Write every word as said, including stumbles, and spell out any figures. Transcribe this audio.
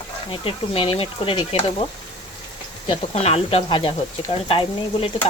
এটা একটু ম্যারিনেট করে রেখে দেবো যতক্ষণ আলুটা ভাজা হচ্ছে, কারণ টাইম নেই বলে একটু।